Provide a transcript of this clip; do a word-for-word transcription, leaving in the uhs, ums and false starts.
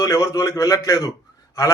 ఎవరి జోలికి వెళ్ళట్లేదు. అలా.